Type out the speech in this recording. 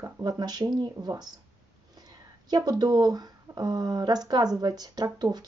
В отношении вас. Я буду рассказывать трактовки.